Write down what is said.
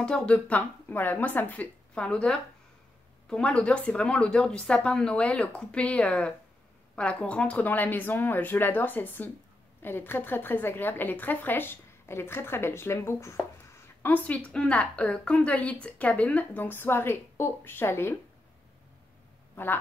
Senteur de pin. Voilà, moi ça me fait... Enfin, l'odeur... Pour moi, l'odeur, c'est vraiment l'odeur du sapin de Noël coupé, voilà, qu'on rentre dans la maison. Je l'adore, celle-ci. Elle est très, très, très agréable. Elle est très fraîche. Elle est très, très belle. Je l'aime beaucoup. Ensuite, on a Candlelit Cabin, donc soirée au chalet. Voilà.